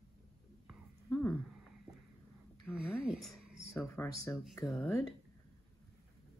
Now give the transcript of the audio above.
All right, so far so good.